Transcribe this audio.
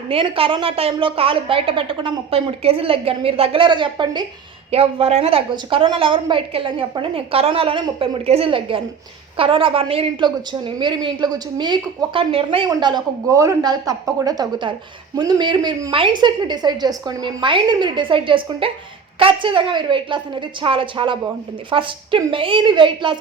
నేను కరోనా టైంలో కాలు బయట పెట్టకుండా 33 కేజీలు తగ్గాను. మీరు తగ్గలేరా చెప్పండి? ఎవరైనా తగ్గొచ్చు. కరోనాలో ఎవరు బయటకు వెళ్ళని చెప్పండి. నేను కరోనాలోనే 33 కేజీలు తగ్గాను. కరోనా 1 ఇయర్ ఇంట్లో కూర్చొని, మీరు మీ ఇంట్లో కూర్చొని, మీకు ఒక నిర్ణయం ఉండాలి, ఒక గోల్ ఉండాలి, తప్పకుండా తగ్గుతారు. ముందు మీరు మీ మైండ్ సెట్ని డిసైడ్ చేసుకోండి. మీ మైండ్ని మీరు డిసైడ్ చేసుకుంటే ఖచ్చితంగా మీరు వెయిట్ లాస్ అనేది చాలా చాలా బాగుంటుంది. First main weight loss.